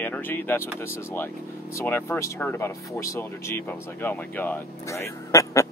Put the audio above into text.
Energy, that's what this is like. So when I first heard about a four-cylinder Jeep, I was like, oh my God, right?